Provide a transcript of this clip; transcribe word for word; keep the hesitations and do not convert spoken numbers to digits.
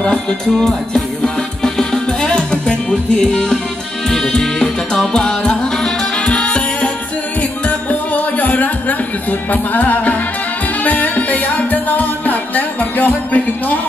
รักจนชั่วชีวัน แม้มันเป็นบุญที่ ที่บุญที่จะตอบว่ารัก แสนซึ้งนะโอ้ยอรักรักจนสุดประมาณแม้แต่ยามจะนอนหลับแล้วบักย้อนไปถึงน้อง